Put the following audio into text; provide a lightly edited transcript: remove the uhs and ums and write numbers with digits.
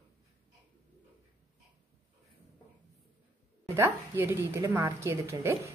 ഇതാ ഈ ഒരു രീതിയിൽ മാർക്ക് ചെയ്തിട്ടുണ്ട്.